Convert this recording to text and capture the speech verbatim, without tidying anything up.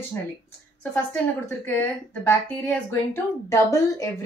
Originally. So first என்ன கொடுத்துருக்கு? The bacteria is going to double every.